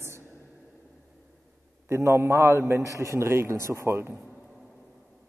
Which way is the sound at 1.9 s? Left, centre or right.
Right.